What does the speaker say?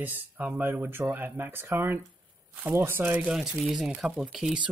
This motor would draw at max current. I'm also going to be using a couple of key